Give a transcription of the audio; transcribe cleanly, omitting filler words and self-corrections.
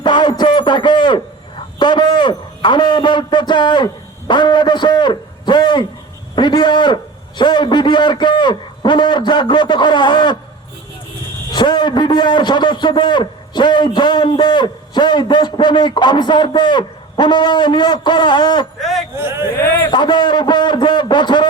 তাই চেয়ে থাকে। তবে আমি বলতে চাই, বাংলাদেশের যেই বিডিআর, সেই বিডিআরকে পুনর্জাগ্রত করা হোক। সেই বিডিআর সদস্যদের, সেই জওয়ানদের, সেই দেশপ্রেমিক অফিসারদের পুনরায় নিয়োগ করা হোক। তাদের উপর যে বছরে